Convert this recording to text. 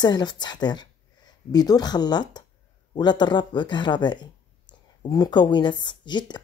سهلة في التحضير بدون خلاط ولا طراب كهربائي، وبمكونات جد.